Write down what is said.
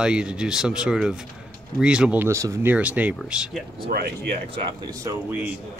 You to do some sort of reasonableness of nearest neighbors. Yeah. Right, yeah, exactly. So we